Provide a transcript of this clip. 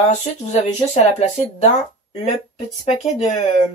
Ensuite, vous avez juste à la placer dans le petit paquet de